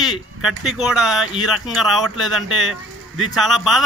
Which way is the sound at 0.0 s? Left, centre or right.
Centre.